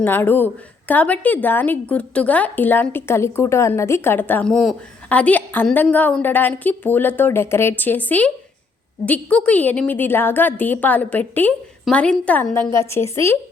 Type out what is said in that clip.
ఉన్నాడు. కాబట్టి దానికి గుర్తుగా ఇలాంటి కలికూటం అన్నది కడతాము. అది అందంగా ఉండడానికి పూలతో డెకరేట్ చేసి దిక్కుకు 8 లాగా దీపాలు పెట్టి మరింత అందంగా చేసి.